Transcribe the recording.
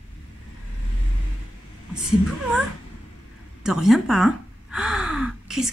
C'est bon, hein? T'en reviens pas, hein? Oh, qu'est-ce